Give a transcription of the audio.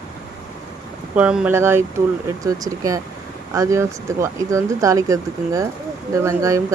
குழம்பு மிளகாய் தூள் எடுத்து வச்சுருக்கேன், அதையும் சேர்த்துக்கலாம். இது வந்து தாளிக்கிறதுக்குங்க. இந்த வெங்காயம்.